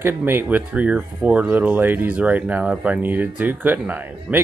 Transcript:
Could mate with 3 or 4 little ladies right now if I needed to, couldn't I?